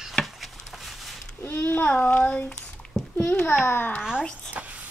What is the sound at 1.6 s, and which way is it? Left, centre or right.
Speech, left.